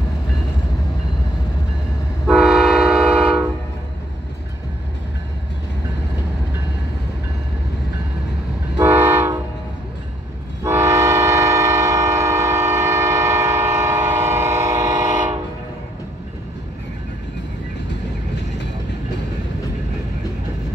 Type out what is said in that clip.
(no speech)